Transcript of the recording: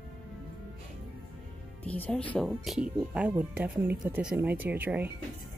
These are so cute. I would definitely put this in my tier tray.